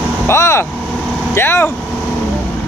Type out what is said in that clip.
พอ แจ๋ว